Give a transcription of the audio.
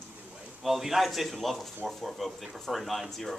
Either way. Well, the United States would love a 4-4 vote, but they prefer a 9-0.